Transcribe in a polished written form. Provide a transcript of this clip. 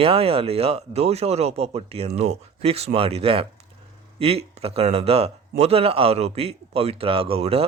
ನ್ಯಾಯಾಲಯ ದೋಷಾರೋಪ ಪಟ್ಟಿಯನ್ನು ಫಿಕ್ಸ್ ಮಾಡಿದೆ. ಈ ಪ್ರಕರಣದ ಮೊದಲ ಆರೋಪಿ ಪವಿತ್ರ ಗೌಡ.